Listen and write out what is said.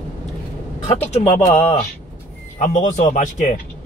카톡 좀 봐봐. 밥 먹었어. 맛있게.